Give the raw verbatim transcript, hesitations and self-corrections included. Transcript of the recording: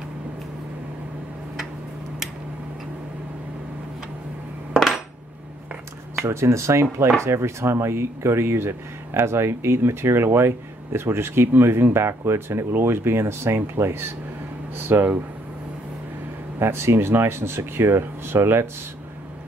So it's in the same place every time I go to use it. As I eat the material away, this will just keep moving backwards and it will always be in the same place. So that seems nice and secure. So let's